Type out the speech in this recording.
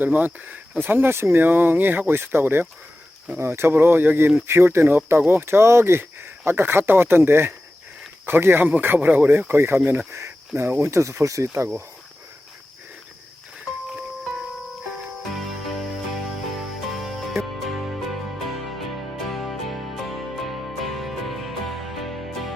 들만 한 3, 40명이 하고 있었다고 그래요. 저보러 여긴 비 올 때는 없다고 저기 아까 갔다 왔던데 거기 한번 가보라고 그래요. 거기 가면은 온천수 볼 수 있다고.